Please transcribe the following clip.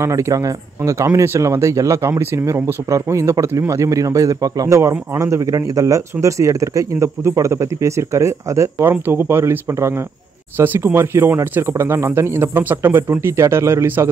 நடிக்கிறாங்க. அவங்க காம்பினேஷனில் வந்து எல்லா காமெடி சீனுமே ரொம்ப சூப்பராக இருக்கும். இந்த படத்துலையும் அதே மாதிரி நம்ம எதிர்பார்க்கலாம். இந்த வாரம் ஆனந்த விகடன் இதழில் சுந்தர் சி எடுத்திருக்க இந்த புது படத்தை பற்றி பேசியிருக்காரு. அதை வாரம் தொகுப்பாக ரிலீஸ் பண்ணுறாங்க. சசிகுமார் ஹீரோவை நடிச்சிருக்க படம் தான் நந்தன். இந்த படம் செப்டம்பர் 20 தியேட்டரில் ரிலீஸ் ஆகுது.